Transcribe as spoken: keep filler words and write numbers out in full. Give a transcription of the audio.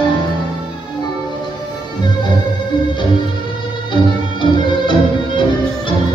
(no speech)